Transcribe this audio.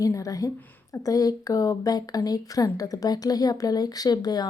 घेणार आहे. आता एक बॅक आणि एक फ्रंट. आता बॅकलाही आपल्याला एक शेप.